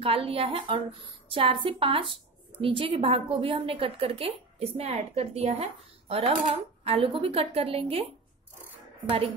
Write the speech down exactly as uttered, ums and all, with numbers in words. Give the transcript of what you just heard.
निकाल लिया है और चार से पांच नीचे के भाग को भी हमने कट करके इसमें ऐड कर दिया है। और अब हम आलू को भी कट कर लेंगे बारीक।